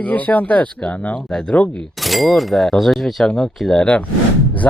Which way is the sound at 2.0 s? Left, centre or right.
Centre.